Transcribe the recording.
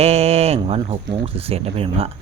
ง วัน 6 โมงเศษๆ นะพี่น้องเนาะ